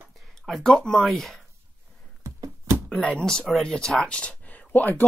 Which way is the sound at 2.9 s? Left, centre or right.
Left.